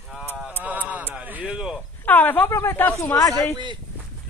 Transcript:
Ah, toma no nariz, ó. Ah, mas vamos aproveitar a filmagem aí.